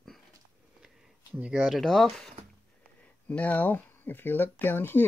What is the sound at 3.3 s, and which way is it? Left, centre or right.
Speech, left.